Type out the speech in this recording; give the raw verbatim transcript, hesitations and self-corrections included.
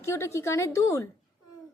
কি ওটা কি কানের দুল?